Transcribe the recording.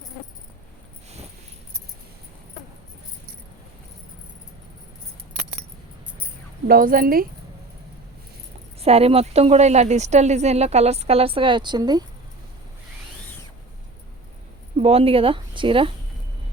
Blouse అండి. శారీ మొత్తం కూడా ఇలా డిజిటల్ డిజైన్లో కలర్స్ కలర్స్గా వచ్చింది. బాగుంది కదా చీర.